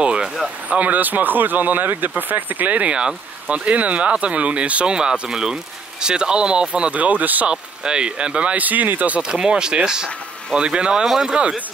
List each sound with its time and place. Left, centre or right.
0.0 s vehicle: right
0.7 s speech: right
7.5 s speech: centre; by 9.1 s right
9.3 s speech: centre